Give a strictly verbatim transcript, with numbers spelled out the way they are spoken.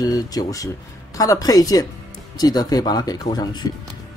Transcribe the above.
九十，它的配件记得可以把它给扣上去。